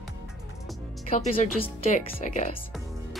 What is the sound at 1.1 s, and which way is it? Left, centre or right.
A woman's voice, centre.